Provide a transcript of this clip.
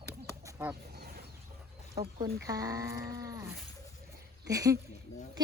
ครับ ขอบคุณค่ะ หมดแล้ว